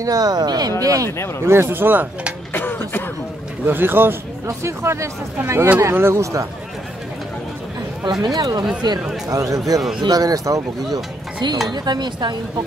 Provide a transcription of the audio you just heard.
Bien, bien. ¿Qué vienes tú sola? ¿Y los hijos? Los hijos de esta mañana. ¿No le gusta? Por las mañanas los encierro. A los encierros. Yo también he estado un poquillo. Sí, yo también he estado un poco.